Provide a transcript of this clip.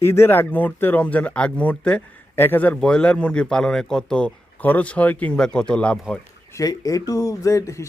ঈদের আগ মুহূর্তে, রমজান আগ মুহূর্তে 1000 ব্রয়লার মুরগি পালনে কত খরচ হয় কিংবা কত লাভ হয়, সেই A to Z।